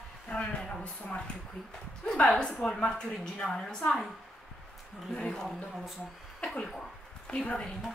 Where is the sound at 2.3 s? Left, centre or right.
Centre.